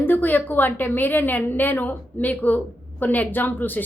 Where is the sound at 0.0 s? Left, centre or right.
Left.